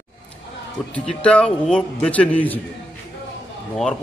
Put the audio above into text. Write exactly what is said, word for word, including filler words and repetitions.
তো টিকিটটা ও বেছে নিয়েছিল, নেওয়ার।